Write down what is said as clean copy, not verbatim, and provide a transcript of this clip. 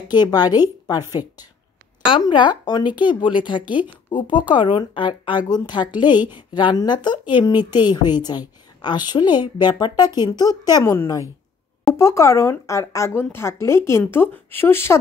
একেবারেই পারফেক্ট। আমরা অনেকেই বলে থাকি উপকরণ আর আগুন থাকলেই রান্না তো এমনিতেই হয়ে যায়। আসলে ব্যাপারটা কিন্তু তেমন নয়। উপকরণ আর আগুন থাকলেই কিন্তু সুস্বাদু।